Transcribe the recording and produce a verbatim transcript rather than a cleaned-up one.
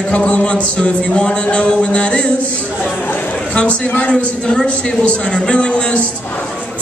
A couple of months, so if you want to know when that is, come say hi to us at the merch table, sign our mailing list.